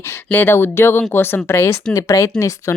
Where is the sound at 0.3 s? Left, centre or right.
Left.